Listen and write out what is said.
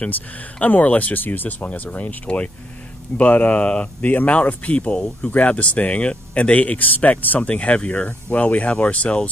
I more or less just use this one as a range toy. But the amount of people who grab this thing and they expect something heavier, well, we have ourselves